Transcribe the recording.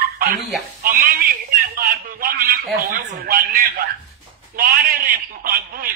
Emwi ya. Ọma mi wẹ wa do wa mana to wẹ wa never. Wa rere if you can do it.